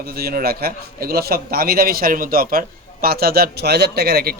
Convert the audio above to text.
আপনাদের জন্য রাখা। এগুলো সব দামি দামি শাড়ির মধ্যে অফার, 5000 6000 টাকার এক।